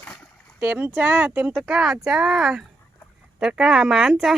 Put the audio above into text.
เต็มจ้า เต็มตะกร้าจ้า ตะกร้าหมานจ้า